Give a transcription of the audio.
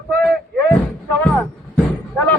यश चव्हाण त्याला.